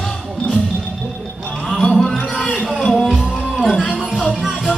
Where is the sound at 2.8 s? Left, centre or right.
Centre.